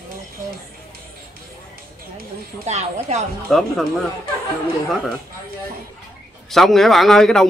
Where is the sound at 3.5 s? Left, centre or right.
Centre.